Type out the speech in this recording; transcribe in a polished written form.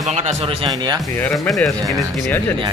Banget aksesorisnya ini ya. Nih, Iron Man ya segini-segini aja nih.